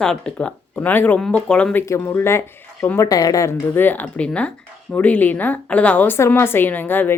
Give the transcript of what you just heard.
சாப்பிட்டுக்கலாம். ஒரு நாளைக்கு ரொம்ப குழம்பு வைக்க முடியல, ரொம்ப டயர்டாக இருந்தது அப்படின்னா, முடியலனா அல்லது அவசரமாக செய்யணும், எங்கேயாவது.